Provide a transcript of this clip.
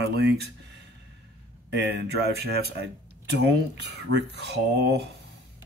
Links and drive shafts. I don't recall.